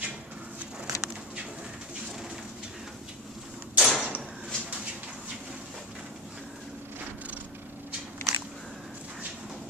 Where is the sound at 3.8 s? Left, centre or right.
Centre.